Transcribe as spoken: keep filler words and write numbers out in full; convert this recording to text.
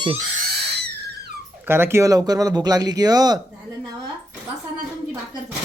करा की हो लवकर, मला भूक लागली की हो. झालं ना व. बसा ना, तुमची भाकर.